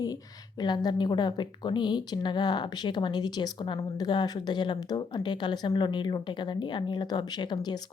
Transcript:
వీళ్ళందరినీ కూడా పెట్టుకొని చిన్నగా అభిషేకం అనేది చేసుకున్నాను. ముందుగా శుద్ధ జలంతో, అంటే కలశంలో నీళ్లు ఉంటాయి కదండి, ఆ నీళ్ళతో అభిషేకం చేసుకున్నాను.